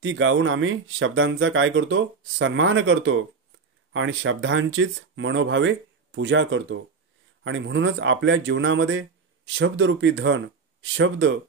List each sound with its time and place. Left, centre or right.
0.0 s speech: right